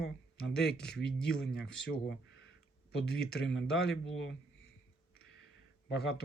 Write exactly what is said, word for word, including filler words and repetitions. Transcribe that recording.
На деяких відділеннях всього по дві-три медалі було. Багато.